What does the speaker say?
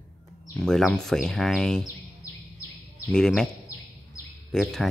15,2 mm PS2.